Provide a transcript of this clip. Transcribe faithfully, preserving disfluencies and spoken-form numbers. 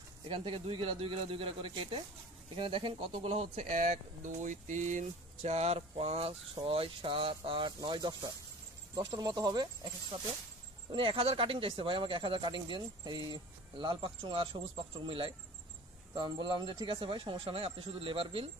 এখান থেকে দুই গেরা দুই গেরা দুই গেরা করে কেটে এখানে দেখেন কতগুলো হচ্ছে, এক দুই তিন চার পাঁচ ছয় সাত আট নয় দশটা, দশটার মতো হবে এক একসাথে। উনি এক হাজার কাটিং চাইছে, ভাই আমাকে এক হাজার কাটিং দিন এই লাল পাকচুং আর সবুজ পাকচুং মিলাই। তো আমি বললাম যে ঠিক আছে ভাই, সমস্যা নাই, আপনি শুধু লেবার বিল।